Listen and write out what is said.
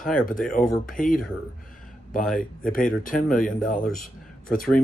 Higher, but they overpaid her they paid her $10 million for $3